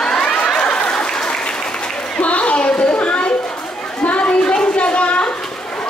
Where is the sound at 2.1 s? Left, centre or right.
Left.